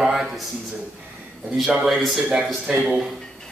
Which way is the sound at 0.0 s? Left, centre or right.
Centre.